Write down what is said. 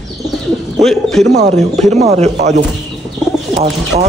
ओए फिर मार रहे हो, फिर मार रहे हो, आ जाओ आ जाओ।